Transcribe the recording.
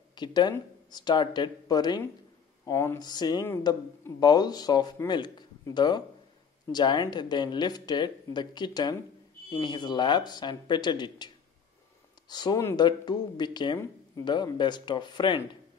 Kitten started purring on seeing the bowls of milk. The giant then lifted the kitten in his laps and petted it. Soon the two became the best of friends.